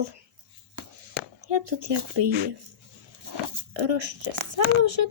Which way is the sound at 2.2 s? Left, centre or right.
Right.